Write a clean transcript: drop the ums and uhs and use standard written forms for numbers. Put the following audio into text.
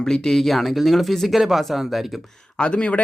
Complete ചെയ്യുകയാണെങ്കിൽ നിങ്ങൾ physical പാസ്സാകുന്നതായിരിക്കും. അതും ഇവിടെ.